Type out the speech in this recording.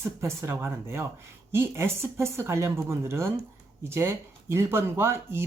S-Pass라고 하는데요. 이 S-Pass 관련 부분들은 이제 1번과